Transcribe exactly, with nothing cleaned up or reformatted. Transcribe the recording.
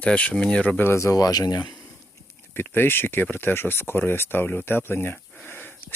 Те, що мені робили зауваження підписчики про те, що скоро я ставлю утеплення.